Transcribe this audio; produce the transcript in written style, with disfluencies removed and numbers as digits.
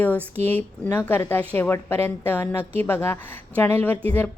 Skip न करता शेवटपर्यंत नक्की बघा. चॅनेलवरती जर